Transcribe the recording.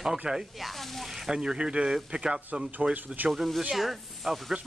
Okay. Yeah. And you're here to pick out some toys for the children this year? Yes. Oh, for Christmas?